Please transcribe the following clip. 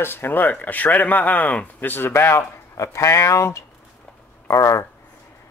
And look, I shredded my own. This is about a pound or